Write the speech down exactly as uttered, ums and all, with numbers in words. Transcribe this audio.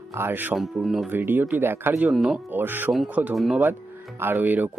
আর সম্পূর্ণ ভিডিওটি দেখার জন্য অসংখ্য ধন্যবাদ। আরও এরকম।